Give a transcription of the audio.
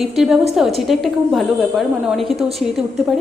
লিফটের ব্যবস্থা আছে, এটা একটা খুব ভালো ব্যাপার, মানে অনেকে তো সিঁড়িতে উঠতে পারে।